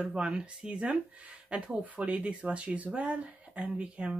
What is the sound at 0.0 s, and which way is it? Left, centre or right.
Speech, centre.